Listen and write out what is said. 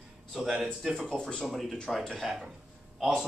so that it's difficult for somebody to try to hack them. Also,